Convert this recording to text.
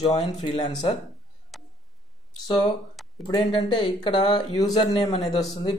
Join freelancer. So ఇప్పుడు ఏంటంటే ఇక్కడ యూజర్ నేమ్ అనేది వస్తుంది.